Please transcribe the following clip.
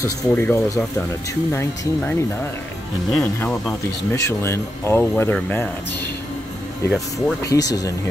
This is $40 off down to $219.99. And then how about these Michelin all-weather mats? You got 4 pieces in here.